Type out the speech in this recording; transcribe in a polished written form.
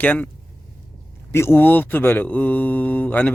Bir uğultu böyle hani.